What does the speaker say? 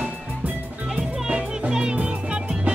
I just wanted to say a little something.